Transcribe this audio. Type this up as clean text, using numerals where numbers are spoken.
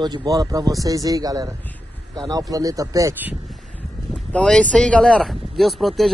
Show de bola pra vocês aí, galera. Canal Planeta Pet. Então é isso aí, galera. Deus proteja.